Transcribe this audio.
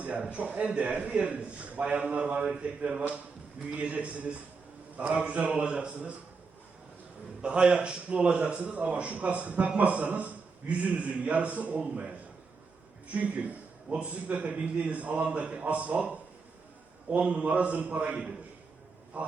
Yani çok en değerli yeriniz. Bayanlar var, erkekler var. Büyüyeceksiniz. Daha güzel olacaksınız. Daha yakışıklı olacaksınız ama şu kaskı takmazsanız yüzünüzün yarısı olmayacak. Çünkü motosiklete bindiğiniz alandaki asfalt 10 numara zımpara gibidir.